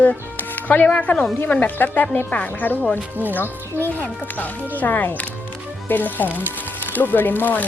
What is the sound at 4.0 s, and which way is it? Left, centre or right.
Speech, left.